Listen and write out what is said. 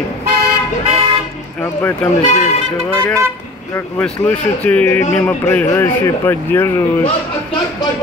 Об этом здесь говорят. Как вы слышите, мимо проезжающие поддерживают.